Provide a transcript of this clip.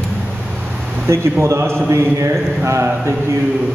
Thank you, Bulldogs, for being here. Thank you,